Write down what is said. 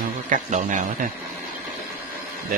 Không có cắt đoạn nào hết ha. Để.